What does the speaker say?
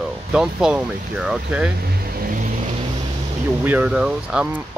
Don't follow me here, okay? You weirdos. I'm